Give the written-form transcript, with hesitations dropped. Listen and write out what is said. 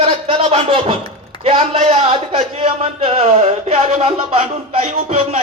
त्याला भांडू आपण. हे आणला या अधिकार GM DRM भांडून काही उपयोग नाही.